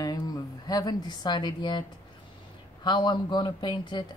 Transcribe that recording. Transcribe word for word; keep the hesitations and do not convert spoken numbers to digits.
I haven't decided yet how I'm gonna paint it.